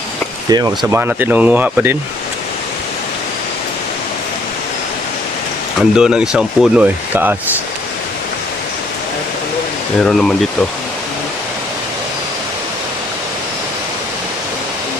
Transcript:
Okay, makasamahan natin, nangunguha pa din. Andun ang isang puno eh, taas. Meron naman dito.